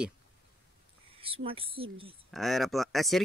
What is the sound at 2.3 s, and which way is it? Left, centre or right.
Speech, centre.